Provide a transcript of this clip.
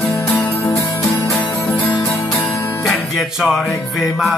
Ten wieczorek.